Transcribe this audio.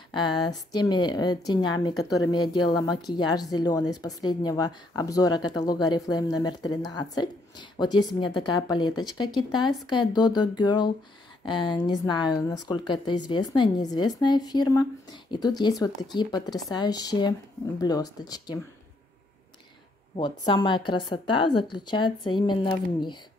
С теми тенями, которыми я делала макияж зеленый с последнего обзора каталога Oriflame номер 13. Вот есть у меня такая палеточка китайская Dodo Girl. Не знаю, насколько это известная, неизвестная фирма. И тут есть вот такие потрясающие блесточки. Вот, самая красота заключается именно в них.